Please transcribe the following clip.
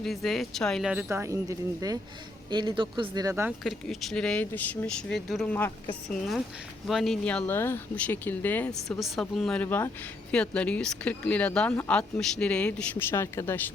Rize çayları da indirimde. 59 liradan 43 liraya düşmüş ve Duru markasının vanilyalı bu şekilde sıvı sabunları var. Fiyatları 140 liradan 60 liraya düşmüş arkadaşlar.